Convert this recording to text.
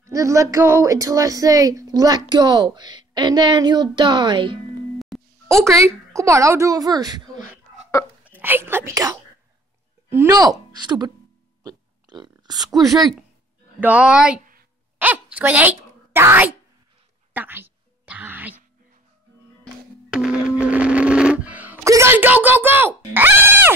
Then let go until I say let go. And then he'll die. Okay, come on, I'll do it first. Hey, let me go. No, stupid. Squishy. Die. Squishy. Die. Die. Die. Okay, guys, go, go, go! Ah!